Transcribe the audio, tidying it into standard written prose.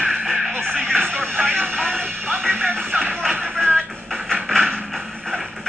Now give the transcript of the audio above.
Oh, so you gonna start fighting, punk? I'll get that sucker off your back!